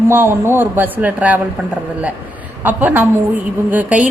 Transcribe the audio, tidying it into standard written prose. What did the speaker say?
சும்மா ஒன்றும் ஒரு பஸ்ஸில் ட்ராவல் பண்ணுறதில்ல. அப்போ நம்ம இவங்க கையில்.